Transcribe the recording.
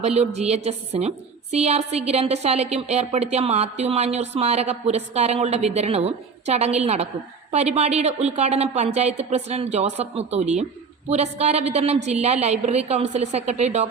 Amballur GHSSനും CRC ഗ്രന്ഥശാലയ്ക്കും ഏർപ്പെടുത്തിയ മാത്യു മാഞ്ഞൂർ സ്മാരക പുരസ്കാരങ്ങളുടെ വിതരണവും ചടങ്ങിൽ നടക്കും. പരിപാടിയുടെ ഉദ്ഘാടനം പഞ്ചായത്ത് പ്രസിഡന്റ് ജോസഫ് മുത്തോലിയും പുരസ്കാര വിതരണം ജില്ലാ library council secretary ഡോ.